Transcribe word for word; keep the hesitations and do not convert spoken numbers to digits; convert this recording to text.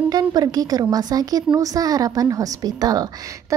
Dan pergi ke rumah sakit Nusa Harapan Hospital.